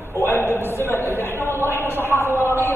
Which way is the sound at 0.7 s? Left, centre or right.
Left.